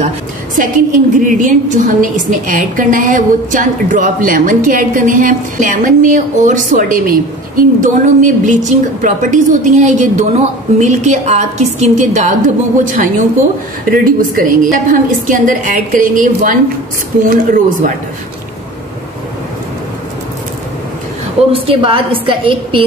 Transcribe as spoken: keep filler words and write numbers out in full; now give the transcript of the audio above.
Second ingredient जो हमने इसमें ऐड करना है वो चंद ड्रॉप लेमन के ऐड करने हैं। लेमन में और सोडे में, इन दोनों में ब्लीचिंग प्रॉपर्टीज होती हैं। ये दोनों मिलके आपकी स्किन के दाग धब्बों को, झाइयों को रिड्यूस करेंगे। अब हम इसके अंदर ऐड करेंगे one spoon rose water और उसके बाद इसका एक पेस्ट।